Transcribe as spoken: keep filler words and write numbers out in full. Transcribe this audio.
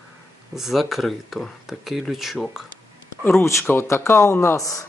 Закрито. Такий лючок. Ручка отака у нас.